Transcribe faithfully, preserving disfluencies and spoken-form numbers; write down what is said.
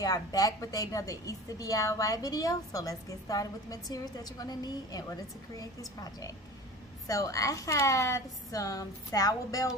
We are back with another Easter D I Y video, so let's get started with the materials that you're gonna need in order to create this project. So I have some sour bell